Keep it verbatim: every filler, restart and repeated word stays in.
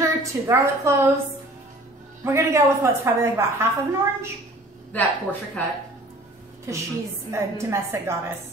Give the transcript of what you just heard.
Two garlic cloves. We're gonna go with what's probably like about half of an orange. That Portia cut. Because she's a domestic goddess.